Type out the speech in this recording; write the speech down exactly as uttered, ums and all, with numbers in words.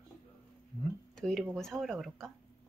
응? 도일이 보고 사오라 그럴까?